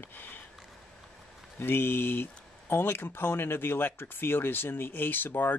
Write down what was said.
The only component of the electric field is in the A sub r